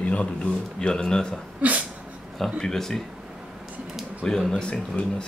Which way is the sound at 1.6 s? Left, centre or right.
Right.